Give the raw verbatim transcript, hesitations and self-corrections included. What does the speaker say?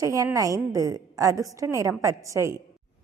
எண் ஐந்து. அதிர்ஷ்ட நிறம் பச்சை.